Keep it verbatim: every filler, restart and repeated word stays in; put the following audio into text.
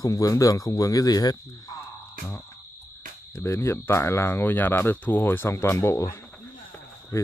Không vướng đường, không vướng cái gì hết. Đó. Đến hiện tại là ngôi nhà đã được thu hồi xong toàn bộ rồi.